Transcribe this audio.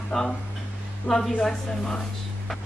Love you guys so much.